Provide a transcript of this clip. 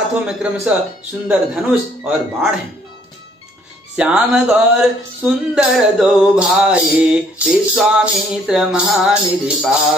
हाथों में क्रमशः सुंदर धनुष और बाण है। श्याम गौर सुंदर दो भाई, विश्वामित्र महानिधि।